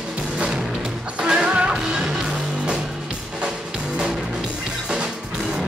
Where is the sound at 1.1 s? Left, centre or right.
Centre.